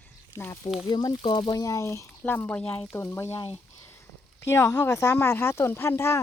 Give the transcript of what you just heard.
น่าปลูกอยู่ มันกอบ่ใหญ่ ลำบ่ใหญ่ ต้นบ่ใหญ่ พี่น้องเฮาก็สามารถหาต้นพันธุ์ทา